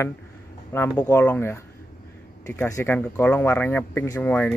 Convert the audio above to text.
Lampu kolong ya, dikasihkan ke kolong, warnanya pink semua ini.